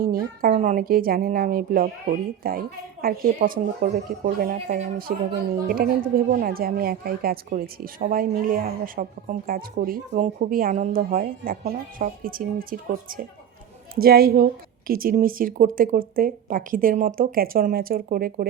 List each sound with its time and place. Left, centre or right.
0.0 s a woman's voice: right